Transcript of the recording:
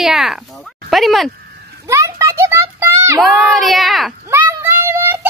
या परिमन. गणपती बाप्पा मोरया. मंगलमूर्ती.